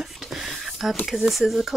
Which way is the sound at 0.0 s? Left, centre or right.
Centre.